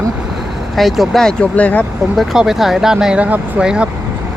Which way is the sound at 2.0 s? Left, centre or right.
Centre.